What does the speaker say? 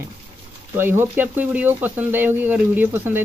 तो I hope कि आपको वीडियो पसंद आई होगी। अगर वीडियो पसंद आए।